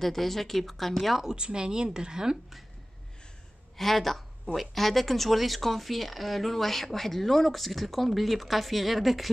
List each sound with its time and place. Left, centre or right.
0.0 s speech: centre
1.3 s speech: right
3.7 s speech: centre